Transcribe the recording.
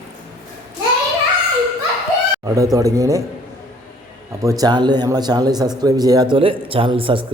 അവിടെ തുടങ്ങിയാണ്. അപ്പോൾ നമ്മളെ ചാനൽ സബ്സ്ക്രൈബ് ചെയ്യാത്തവർ ചാനൽ സബ്സ്ക്രൈബ്.